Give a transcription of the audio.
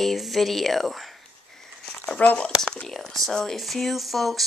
A video, a Roblox video. So if you folks